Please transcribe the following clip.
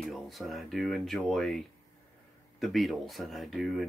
Eagles, and I do enjoy the Beatles, and I do